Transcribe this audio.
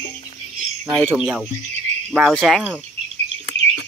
Nơi thùng dầu bao sáng luôn.